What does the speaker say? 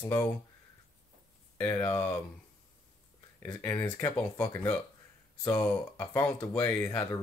Slow, and it's kept on fucking up. So I found the way how to